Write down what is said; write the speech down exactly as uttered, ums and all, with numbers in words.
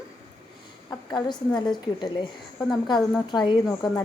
അപ്പോൾ കളേഴ്സ് നല്ല ക്യൂട്ടല്ലേ? അപ്പോൾ നമുക്കതൊന്ന് ട്രൈ ചെയ്ത് നോക്കാം.